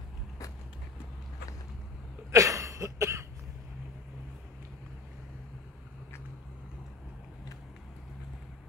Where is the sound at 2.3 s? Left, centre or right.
Right.